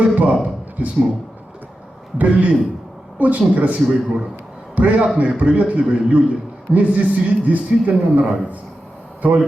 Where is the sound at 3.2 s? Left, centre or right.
Right.